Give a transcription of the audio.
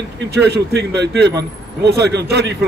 interracial thing that you do, man, the Most High is going to judge you for